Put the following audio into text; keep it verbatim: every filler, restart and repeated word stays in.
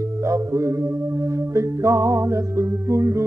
avânt pe calea Sfântului.